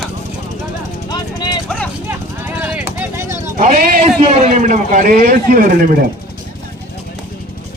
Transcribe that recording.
கடைசி ஒரு நிமிடம், கடைசி ஒரு நிமிடம்.